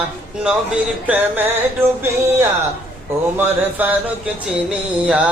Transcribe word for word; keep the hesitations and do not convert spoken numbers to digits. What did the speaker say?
নবীর প্রেমে ডুবিয়া ওমর ফারুক চিনিয়া।